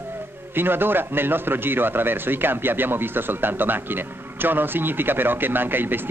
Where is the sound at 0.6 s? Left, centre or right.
Right.